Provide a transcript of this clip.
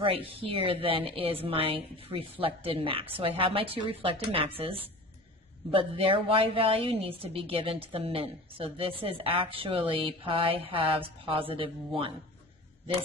Right here then is my reflected max. So I have my two reflected maxes, but their y value needs to be given to the min. So this is actually pi halves positive 1. This